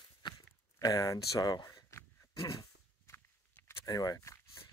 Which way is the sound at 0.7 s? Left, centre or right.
Left.